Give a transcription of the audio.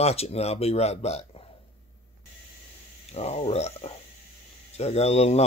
Notch it and I'll be right back. All right. So I got a little notch.